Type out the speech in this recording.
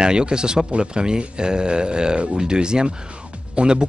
Que ce soit pour le premier ou le deuxième, on a beaucoup